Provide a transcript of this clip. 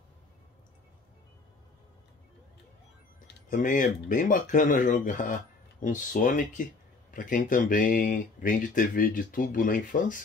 Também é bem bacana jogar um Sonic, para quem também vem de TV de tubo na infância.